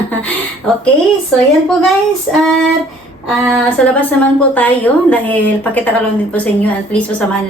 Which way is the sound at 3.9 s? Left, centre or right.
Centre.